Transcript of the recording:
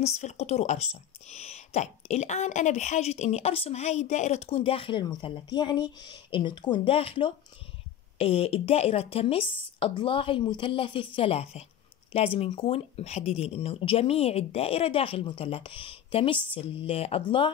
نصف القطر وأرسم. طيب الآن أنا بحاجة إني أرسم هاي الدائرة تكون داخل المثلث، يعني إنه تكون داخله الدائرة تمس أضلاع المثلث الثلاثة. لازم نكون محددين إنه جميع الدائرة داخل المثلث تمس الأضلاع.